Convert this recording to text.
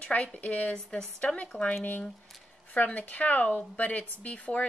Tripe is the stomach lining from the cow, but it's before